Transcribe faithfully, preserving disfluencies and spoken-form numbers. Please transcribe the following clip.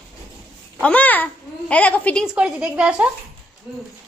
ওমা, এই দেখো ফিটিংস করেছি, দেখবে আসো।